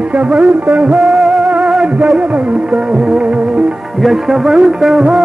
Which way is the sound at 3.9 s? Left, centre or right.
Centre.